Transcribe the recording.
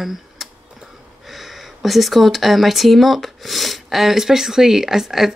What's this called? My team up. It's basically, I